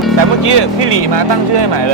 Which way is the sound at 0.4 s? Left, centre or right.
Right.